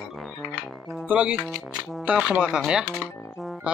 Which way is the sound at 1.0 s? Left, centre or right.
Centre.